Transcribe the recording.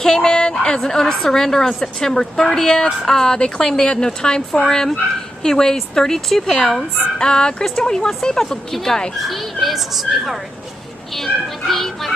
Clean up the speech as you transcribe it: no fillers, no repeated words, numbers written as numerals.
Came in as an owner surrender on September 30th. They claimed they had no time for him. He weighs 32 pounds. Kristen, what do you want to say about the cute guy? He is a sweetheart. And when my